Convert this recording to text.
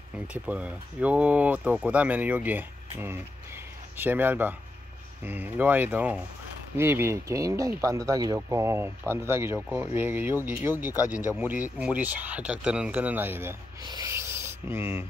티포. 요 또 그 다음에는 여기 세미알바. 요 아이도 잎이 굉장히 반듯하게 좋고, 여기까지 이제 물이 살짝 드는 그런 아이들.